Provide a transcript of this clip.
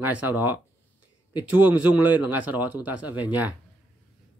Ngay sau đó cái chuông rung lên và ngay sau đó chúng ta sẽ về nhà.